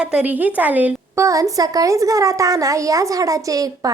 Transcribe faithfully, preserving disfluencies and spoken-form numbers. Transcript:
तरीही चालेल, पण सकाळीच घरात आणा या झाडाचे एक पान.